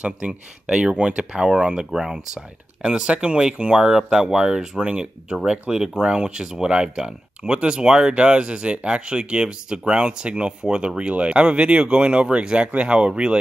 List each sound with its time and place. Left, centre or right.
0.0 s speech: centre